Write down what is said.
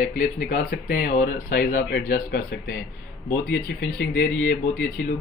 Clips निकाल सकते हैं और साइज़ आप एडजस्ट कर सकते हैं। बहुत ही अच्छी फिनिशिंग दे रही है, बहुत ही अच्छी लुक।